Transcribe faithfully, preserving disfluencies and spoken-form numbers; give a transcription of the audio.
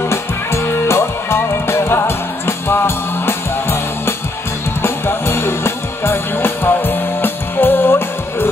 รถเฮาแต่หาจึงมา ได้ หิวกะอื้อหิวกะหิวเข่า โอ้ย